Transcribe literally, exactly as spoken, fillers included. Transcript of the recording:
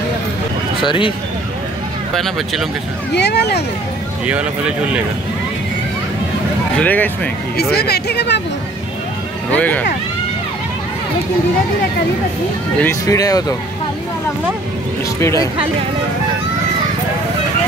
Sorry पहना बच्चे लोगों के साथ। ये वाला में ये वाला भले झूल लेगा, झूलेगा इसमें? इसमें बैठेगा बाबू, रोएगा, लेकिन धीरे धीरे करी तो ठीक। ये स्पीड है वो तो खाली वाला ना स्पीड है। खाली आना।